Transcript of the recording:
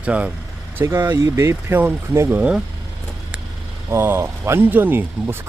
자, 제가 이 매입해온 금액은 완전히 뭐.